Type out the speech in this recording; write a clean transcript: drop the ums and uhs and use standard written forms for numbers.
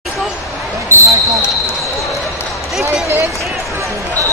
Thank you, Michael. Thank you.